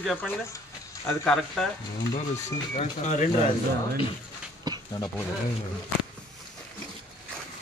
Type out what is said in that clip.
చెప్పండి, అది కరెక్టా? రెండు.